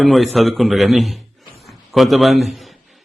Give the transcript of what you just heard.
పోయి చదువుకున్నారు. కానీ కొంతమంది.